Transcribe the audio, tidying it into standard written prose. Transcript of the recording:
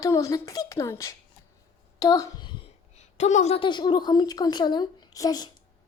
To można kliknąć. To można też uruchomić konsolę.